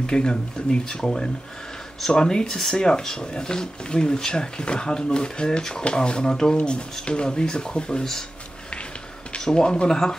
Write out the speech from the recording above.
gingham that need to go in. So I need to see, actually, I didn't really check if I had another page cut out, and I don't, do I? These are covers. So what I'm going to have